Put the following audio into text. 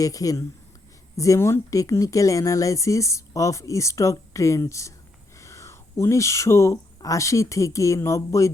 লেখেন, যেমন Technical Analysis of Stock Trends। 1980 থেকে 90।